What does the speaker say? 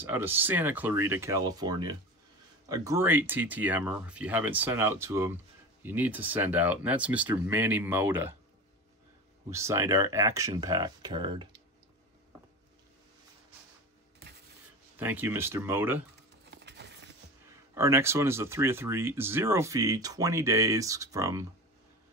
Out of Santa Clarita, California. A great TTMer. If you haven't sent out to him, you need to send out. And that's Mr. Manny Mota, who signed our Action Pack card. Thank you, Mr. Mota. Our next one is a 3 of 3, 0 fee, 20 days from